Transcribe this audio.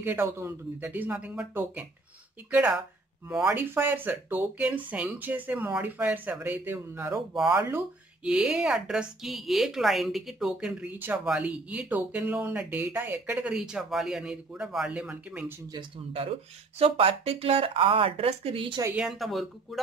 అవుతూ ఉంటుంది. That is nothing but token. ఇక్కడ modifiers, token send చేసే మాడిఫైయర్స్ ఎవరైతే ఉన్నారో వాళ్ళు ఏ అడ్రస్కి ఏ క్లయింట్కి టోకెన్ రీచ్ అవ్వాలి, ఈ టోకెన్లో ఉన్న డేటా ఎక్కడికి రీచ్ అవ్వాలి అనేది కూడా వాళ్ళే మనకి మెన్షన్ చేస్తూ ఉంటారు. సో పర్టికులర్ ఆ అడ్రస్కి రీచ్ అయ్యేంత వరకు కూడా.